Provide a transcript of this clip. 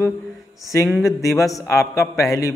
सिंह दिवस आपका पहली।